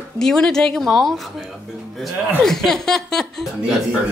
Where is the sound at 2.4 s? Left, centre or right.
Centre.